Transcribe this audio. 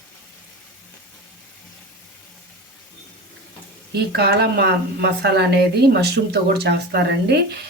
ఈ కాలా మసాలా అనేది మష్రూమ్తో కూడా చేస్తారండి.